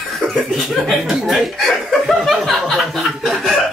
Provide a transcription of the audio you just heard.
できない。